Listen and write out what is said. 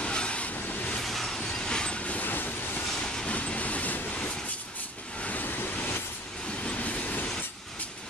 (no speech)